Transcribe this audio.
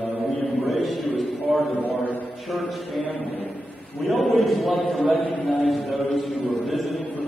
We embrace you as part of our church family. We always like to recognize those who are visiting for